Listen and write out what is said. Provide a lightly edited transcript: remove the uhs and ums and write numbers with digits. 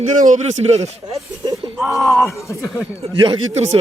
Olabilirsin birader. Ya gitti bu sefer.